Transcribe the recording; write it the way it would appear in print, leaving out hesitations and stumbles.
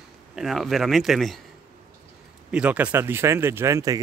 No, veramente mi tocca stare a difendere gente che.